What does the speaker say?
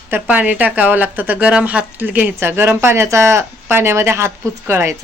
तर पाणी टाकावं लागतं. तर गरम हात घ्यायचा, गरम पाण्यामध्ये हात पुचकळायचा.